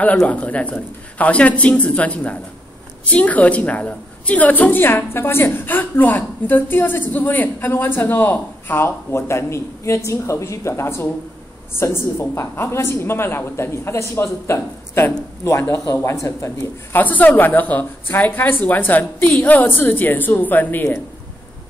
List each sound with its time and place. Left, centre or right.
0.3 s a woman's voice: centre
15.7 s a woman's voice: left
17.0 s a woman's voice: left